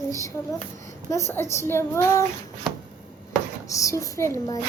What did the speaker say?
İnşallah. Nasıl açılıyor bu? Şifreli mi?